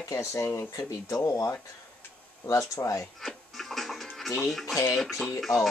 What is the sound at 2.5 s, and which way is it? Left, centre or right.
Speech, left.